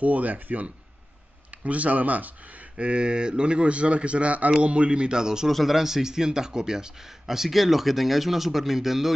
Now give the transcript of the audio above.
Juego de acción. No se sabe más. Lo único que se sabe es que será algo muy limitado. Solo saldrán 600 copias. Así que los que tengáis una Super Nintendo